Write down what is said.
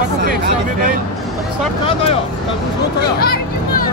Tá com quem? Seu amigo aí? Tá com sacada aí, ó. Tá junto aí, ó.